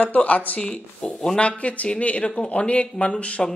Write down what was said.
তো আছি, ওনাকে চেনে এরকম অনেক মানুষ।